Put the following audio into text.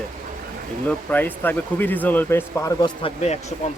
এগুলোর প্রাইস থাকবে খুবই রিজনেবল প্রাইস, পার গজ থাকবে 150।